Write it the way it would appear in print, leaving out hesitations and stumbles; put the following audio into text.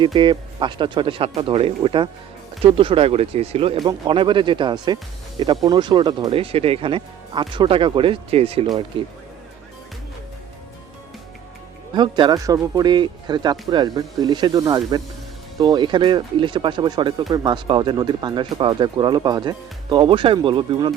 কেজিতে 5টা 6টা 7টা ধরে, ওটা 1400 টাকা করে চেয়েছিল। এবং অনাবারে যেটা আছে এটা 15-16টা ধরে, সেটা এখানে 800 টাকা করে চেয়েছিল আর কি। হোক, যারা সর্বোপরি এখানে চাঁদপুরে আসবেন তো ইলিশের জন্য আসবেন, তো এখানে ইলিশের পাশাপাশি অনেক রকমের মাছ পাওয়া যায়, নদীর পাঙ্গাসও পাওয়া যায়, কোরালও পাওয়া যায়। তো অবশ্যই আমি বলবো বিভিন্ন।